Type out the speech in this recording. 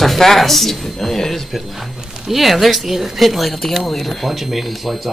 Are fast. Oh yeah, it is a pit light. Yeah, there's the pit light of the elevator. There's a bunch of maintenance lights.